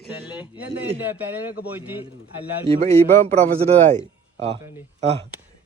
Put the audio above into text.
ഞാൻ പെരയിലൊക്കെ പോയിട്ട് എല്ലാവർക്കും ഇവൻ പ്രൊഫഷണലായി. ആ ആ.